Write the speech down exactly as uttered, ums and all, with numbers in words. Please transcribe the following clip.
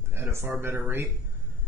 at a far better rate.